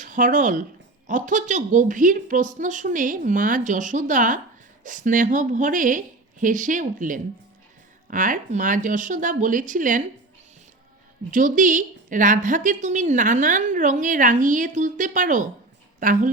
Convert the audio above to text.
সরল অথচ গভীর প্রশ্ন শুনে মা যশোদা স্নেহভরে হেসে উঠলেন। আর মা যশোদা বলেছিলেন, যদি রাধাকে তুমি নানান রঙে রাঙিয়ে তুলতে পারো, তাহলে।